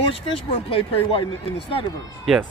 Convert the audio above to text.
Laurence Fishburne played Perry White in the Snyderverse. Yes.